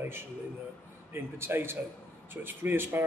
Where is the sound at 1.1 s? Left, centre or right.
Right.